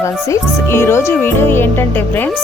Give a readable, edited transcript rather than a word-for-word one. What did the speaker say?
16. ఈరోజు వీడియో ఏంటంటే ఫ్రెండ్స్,